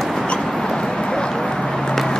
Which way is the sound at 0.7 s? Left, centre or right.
Centre.